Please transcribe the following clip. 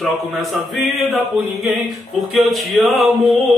Troco nessa vida por ninguém, porque eu te amo.